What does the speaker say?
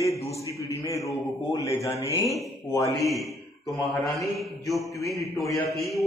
दूसरी पीढ़ी में रोग को ले जाने वाली। तो महारानी जो क्वीन विक्टोरिया थी वो।